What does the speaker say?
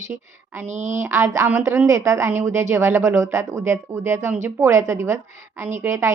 आणि आज आमंत्रण देतात आणि उद्या जेवायला बोलवतात. उद्याचा म्हणजे पोळ्याचा दिवस. आणि इकडे ताई.